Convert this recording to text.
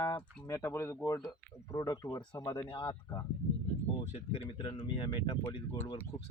Metabolic gold प्रोडक्टवर समाधानी आहात का? हो शेतकरी मित्रांनो, मी ह्या मेटापॉलिस गोल्डवर खूप.